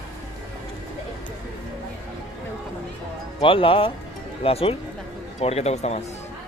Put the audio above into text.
Me gusta más esa. ¿Cuál? ¿La azul? La azul. ¿Por qué te gusta más?